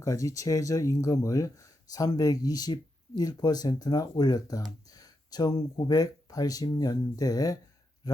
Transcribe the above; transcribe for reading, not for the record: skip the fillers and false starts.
최저임금을 321%나 올렸다. 1980년대.